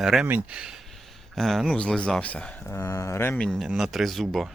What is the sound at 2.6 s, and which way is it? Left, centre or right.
Speech, left.